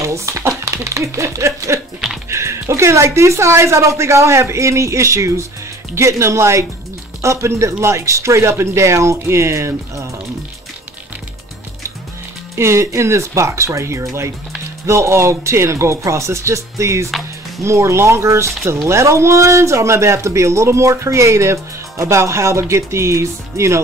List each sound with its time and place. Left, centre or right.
0.0 s speech: right
2.2 s music: right
2.7 s speech: right
12.5 s speech: right